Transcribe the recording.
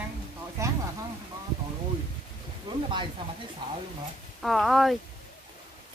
Trời sáng là hả? Trời ơi, bướm nó bay sao mà thấy sợ luôn hả? Trời ơi.